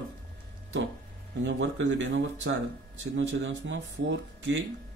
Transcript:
તો અહીંયા વર્ગ કરીએ, બેનો વર્ગ ચાર, છેદનો છેદ અંશમાં 4 કે.